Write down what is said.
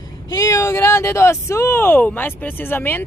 Rio Grande do Sul, mais precisamente.